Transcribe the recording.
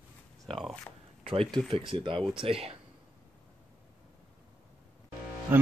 So try to fix it, I would say.